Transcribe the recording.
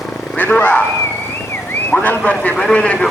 மெதுவா முதல் பரிசு பெறுவதற்கு.